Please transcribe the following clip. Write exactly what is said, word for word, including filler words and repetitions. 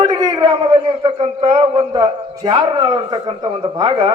ಗ್ರಾಮದಲ್ಲಿ ಇರ್ತಕ್ಕಂಥ ಒಂದು ಜಾರನಾಳ ಅಂತಕ್ಕಂಥ ಒಂದು ಭಾಗ.